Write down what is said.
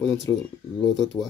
Loto 3.